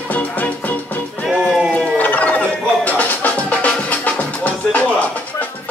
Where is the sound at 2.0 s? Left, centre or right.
Left.